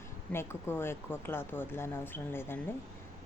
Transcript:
Neck ఎక్కువ cloth వదలని అవసరం లేదండి.